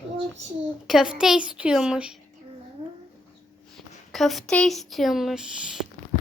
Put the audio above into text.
Köfte istiyormuş. Köfte istiyormuş.